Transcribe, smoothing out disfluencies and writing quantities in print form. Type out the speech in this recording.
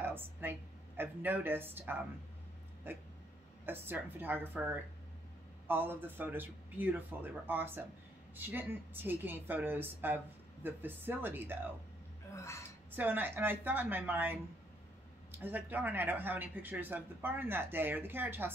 And I've noticed, like a certain photographer, all of the photos were beautiful. They were awesome. She didn't take any photos of the facility though. Ugh. So, and I thought in my mind, I was like, darn, I don't have any pictures of the barn that day or the carriage house.